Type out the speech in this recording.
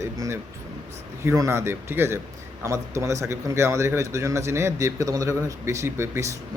মানে হিরো না দেব, ঠিক আছে? তোমাদের শাকিব খানকে আমাদের এখানে যতজন না চেনে, দেবকে তোমাদের ওখানে বেশি বেশি।